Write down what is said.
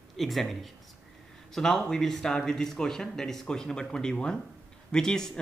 examinations. So now we will start with this question, that is question number 21, which is